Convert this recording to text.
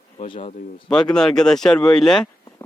Bacağı da görsün. Bakın arkadaşlar böyle.